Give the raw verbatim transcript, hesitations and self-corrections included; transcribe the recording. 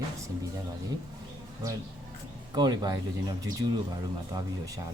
အဆင်ပြေကြပါစေ။ဟိုကော့တွေပါလို့ကျွန်တော် YouTube တို့ဘာတို့မှာသွားပြီးတော့ရှာ။